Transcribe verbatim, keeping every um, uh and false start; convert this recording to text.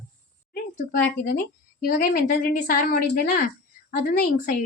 ತುಪ್ಪ ಹಾಕಿದ್ದೀನಿ. ಇವಾಗ ಮೆಂತ್ಯದ ದಿಂಡಿ ಸಾರು ಮಾಡಿದ್ದೆಲ್ಲ, ಅದನ್ನು ಹಿಂಗೆ ಸೈಡ್.